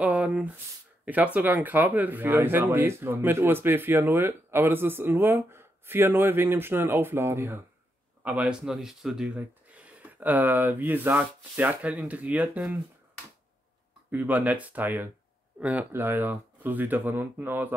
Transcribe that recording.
Und ich habe sogar ein Kabel für ein Handy mit USB 4.0, aber das ist nur 4.0 wegen dem schnellen Aufladen. Ja, aber ist noch nicht so direkt. Wie gesagt, der hat keinen integrierten über Netzteil. Ja. Leider. So sieht er von unten aus.